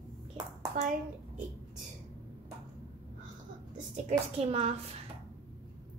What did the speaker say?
Can't find 8. The stickers came off.